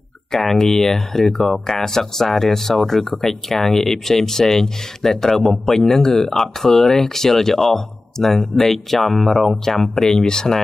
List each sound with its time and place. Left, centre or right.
0.3 s speech: centre